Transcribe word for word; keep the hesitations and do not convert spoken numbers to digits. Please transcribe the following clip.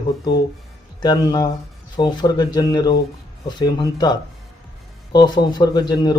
होतो त्यांना संसर्गजन्य रोग असे म्हणतात. असंसर्गजन्य.